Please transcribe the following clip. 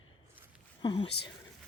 А ось.